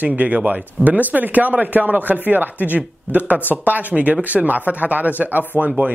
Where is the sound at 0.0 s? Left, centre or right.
Right.